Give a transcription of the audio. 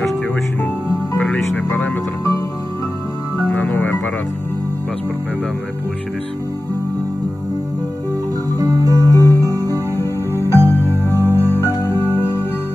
Очень приличный параметр на новый аппарат. Паспортные данные получились.